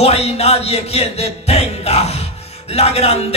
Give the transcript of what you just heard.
No hay nadie quien detenga la grandeza.